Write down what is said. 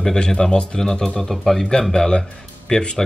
Weźmie tam ostry, no to pali w gębę, ale pieprz tak.